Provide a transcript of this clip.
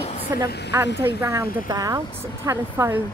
And a roundabout, a telephone.